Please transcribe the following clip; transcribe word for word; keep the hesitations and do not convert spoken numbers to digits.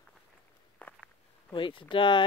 Wait to die.